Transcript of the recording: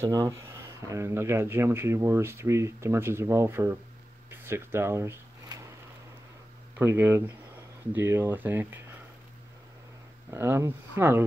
Enough. And I got Geometry Wars 3 Dimensions Evolved for $6. Pretty good deal, I think. Not a